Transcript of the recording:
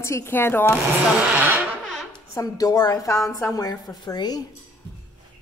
Antique candle off of some door I found somewhere for free.